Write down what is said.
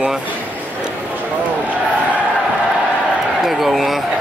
One. There go one.